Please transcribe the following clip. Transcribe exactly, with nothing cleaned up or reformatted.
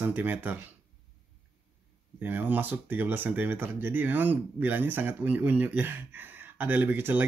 sentimeter. Jadi memang masuk tiga belas sentimeter. Jadi memang bilahnya sangat unyu-unyu ya. Ada lebih kecil lagi.